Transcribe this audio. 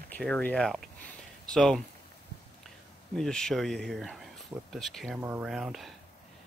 Carry out. So let me just show you here. Flip this camera around.